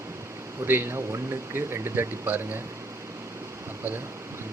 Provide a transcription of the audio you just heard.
புரியலனா 1க்கு 2 தாட்டி பாருங்கள். அப்போ தான்.